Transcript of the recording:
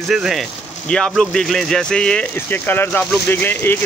हैं ये आप लोग देख लें। जैसे ये इसके कलर्स आप लोग देख लें, एक।